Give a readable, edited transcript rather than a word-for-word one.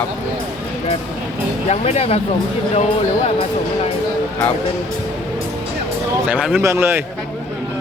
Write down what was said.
แบบยังไม่ได้ผสมอินโดหรือว่าผสมอะไร ครับ เป็น สายพันธุ์พื้นเมืองเลย พันธุ์พื้นเมือง.